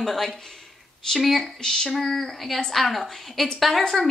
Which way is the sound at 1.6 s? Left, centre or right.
Centre.